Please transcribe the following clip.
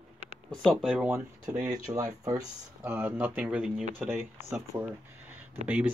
What's up, everyone? Today is July 1st. Nothing really new today except for the babies.